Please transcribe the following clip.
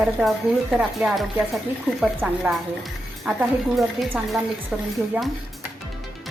तर गूळ तर आपल्या आरोग्यासाठी खूपच चांगला आहे. आता हे गूळ अगदी चांगला मिक्स करून घेऊया.